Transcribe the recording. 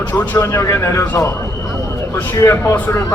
조치원역에 내려서 또 시외 버스를.